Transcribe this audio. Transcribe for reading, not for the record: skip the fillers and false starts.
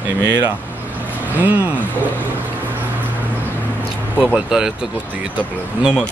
Y mira. Puede faltar esta costillita, pero no más.